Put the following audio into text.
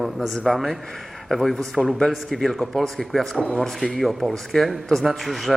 Nazywamy województwo lubelskie, wielkopolskie, kujawsko-pomorskie i opolskie. To znaczy, że